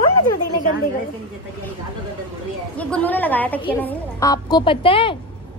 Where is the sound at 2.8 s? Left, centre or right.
Centre.